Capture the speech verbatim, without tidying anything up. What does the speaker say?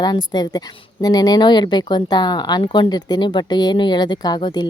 ಅನಿಸ್ತಾ ಇರುತ್ತೆ. ನಾನು ಏನೇನೋ ಹೇಳಬೇಕು ಅಂತ ಅಂದ್ಕೊಂಡಿರ್ತೀನಿ, ಬಟ್ ಏನೂ ಹೇಳೋದಕ್ಕಾಗೋದಿಲ್ಲ.